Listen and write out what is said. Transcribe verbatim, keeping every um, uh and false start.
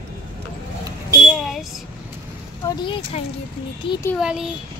ठीक है गाइस, और ये खाएंगे अपनी तीती वाली।